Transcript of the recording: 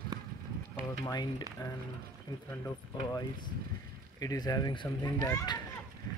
Our mind and in front of our eyes, it is having something that.